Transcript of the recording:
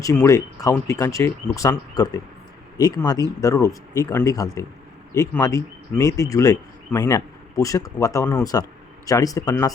मुळे खाऊन पिकांचे नुकसान करते. एक मादी दररोज एक अंडी घालते. एक मादी मे ते जुलै महिन्यात पोषक वातावरणानुसार 40 ते 50.